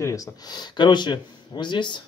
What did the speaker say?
Интересно. Короче, вот здесь.